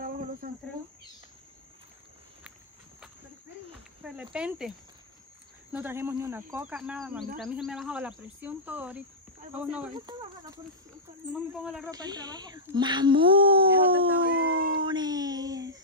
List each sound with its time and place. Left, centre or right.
4.0 s speech: centre
14.0 s howl: right
14.8 s a sound: centre